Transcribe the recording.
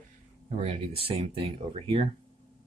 And we're going to do the same thing over here.